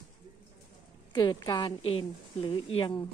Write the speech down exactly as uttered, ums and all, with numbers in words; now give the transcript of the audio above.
เกิดการเอนหรือเอียง